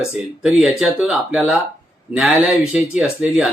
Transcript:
असेल, तरी याच्यातून आपल्याला न्यायालयाविषयीची असलेली.